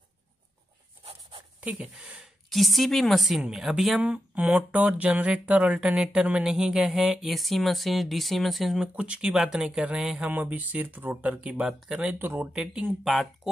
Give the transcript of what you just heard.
ठीक है, किसी भी मशीन में, अभी हम motor, generator, alternator में नहीं गए हैं, AC machine, DC machine में कुछ की बात नहीं कर रहे हैं, हम अभी सिर्फ रोटर की बात कर रहे हैं। तो रोटेटिंग पार्ट को